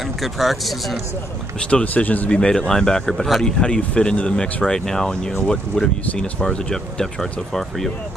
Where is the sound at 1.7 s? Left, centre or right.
Left.